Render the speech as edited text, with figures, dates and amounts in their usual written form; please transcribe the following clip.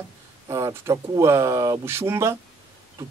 Tutakuwa Bushumba.